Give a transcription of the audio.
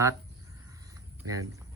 Lahat. Ayan.